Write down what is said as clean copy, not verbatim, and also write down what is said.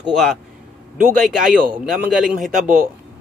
Kuha dugay kaayo ug naman galing mahitabo.